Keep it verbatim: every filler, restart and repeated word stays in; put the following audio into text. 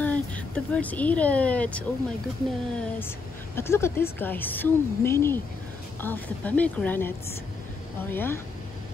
The birds eat it. Oh my goodness. But look at this, guys. So many of the pomegranates. Oh yeah.